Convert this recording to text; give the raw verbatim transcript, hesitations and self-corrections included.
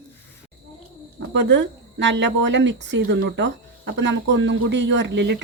അപ്പോൾ അത് നല്ലപോലെ മിക്സ് ചെയ്തിരുന്നു കേട്ടോ. അപ്പോൾ നമുക്കൊന്നും കൂടി ഈ ഉരലിൽ.